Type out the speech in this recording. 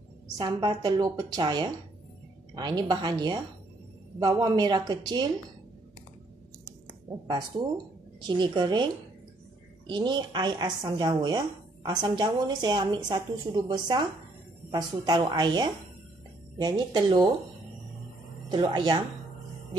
Sambal telur pecah ya. Ini bahan dia. Bawang merah kecil. Lepas tu cili kering. Ini air asam jawa ya. Asam jawa ni saya ambil satu sudu besar. Lepas tu taruh air ya. Yang ni telur ayam.